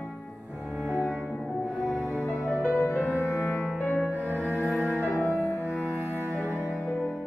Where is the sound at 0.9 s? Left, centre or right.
Right.